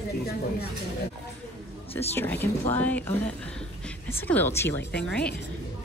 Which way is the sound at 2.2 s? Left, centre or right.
Centre.